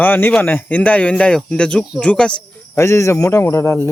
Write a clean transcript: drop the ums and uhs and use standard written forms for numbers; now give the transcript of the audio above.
হ্যাঁ, নিবা নে, ইন্দায়ো ইন্দায়ো ইন্দা জুক জুক আছে, এই যে মোটা মোটা ডাল।